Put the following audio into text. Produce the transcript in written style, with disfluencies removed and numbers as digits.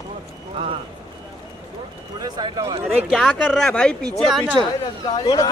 अरे क्या कर रहा है भाई, पीछे आना।